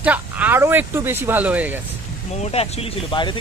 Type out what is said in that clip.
আরো একটু বেশি ভালো হয়ে গেছে। মোমোটা অ্যাকচুয়ালি ছিল বাইরে থেকে।